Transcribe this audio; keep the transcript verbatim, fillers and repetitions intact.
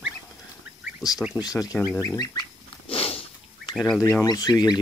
Islatmışlar kendilerini. Herhalde yağmur suyu geliyor.